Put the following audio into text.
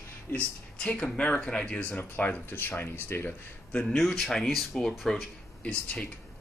is take American ideas and apply them to Chinese data. The new Chinese school approach is take